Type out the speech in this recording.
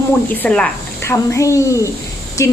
มูลอิสระทำให้ จิน